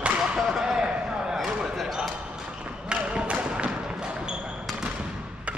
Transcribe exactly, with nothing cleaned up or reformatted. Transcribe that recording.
哎，漂亮！等一会儿再插。